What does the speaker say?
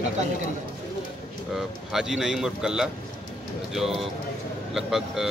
हाजी नईम उर्फ कल्ला, जो लगभग।